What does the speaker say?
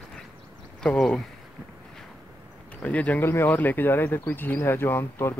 तो ये जंगल में और लेके जा रहे हैं। इधर कोई झील है जो आम तौर।